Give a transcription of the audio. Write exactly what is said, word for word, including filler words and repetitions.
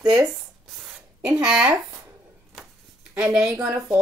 This in half, and then you're gonna fold.